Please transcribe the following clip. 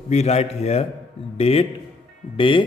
We write here date, day.